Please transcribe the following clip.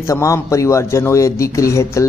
તમામ પરિવારજનોએ દીકરી હેતલ.